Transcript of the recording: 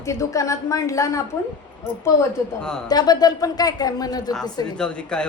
ते दुकानात मांडला ना आपण पवत होता, त्याबद्दल पण काय काय म्हणत होते सगळे. असू दे, जाऊ दे काय.